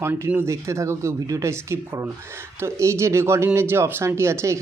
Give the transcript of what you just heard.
Continue দেখতে থাকো, কেউ ভিডিওটা স্কিপ করো না। তো এই যে রেকর্ডিংয়ের যে অপশানটি আছে,